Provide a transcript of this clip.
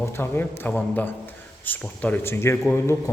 Otağı tavanda spotlar üçün yer qoyulub.